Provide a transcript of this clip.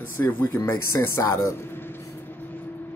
Let's see if we can make sense out of it.